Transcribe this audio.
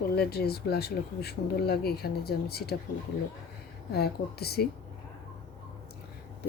করলে ড্রেসগুলো আসলে খুবই সুন্দর লাগে। এখানে যে আমি ছিটা ফুলগুলো করতেছি। তো।